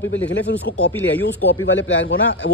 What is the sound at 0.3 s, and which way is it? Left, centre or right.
A man's voice, left.